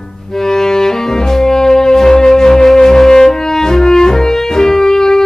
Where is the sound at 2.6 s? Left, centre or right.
Centre.